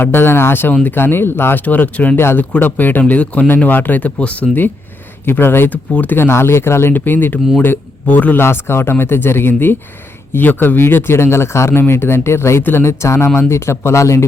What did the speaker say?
పడ్డదని ఆశ ఉంది, కానీ లాస్ట్ వరకు చూడండి అది కూడా పోయటం లేదు. కొన్ని వాటర్ అయితే పోస్తుంది. ఇప్పుడు రైతు పూర్తిగా 4 ఎకరాలు ఎండిపోయింది. ఇటు 3 బోర్లు లాస్ కావటం అయితే జరిగింది. ఈ యొక్క వీడియో తీయడం గల కారణం ఏంటిదంటే రైతులు అనేది చాలా మంది ఇట్లా పొలాలు.